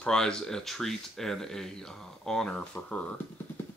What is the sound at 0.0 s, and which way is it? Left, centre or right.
Speech, centre.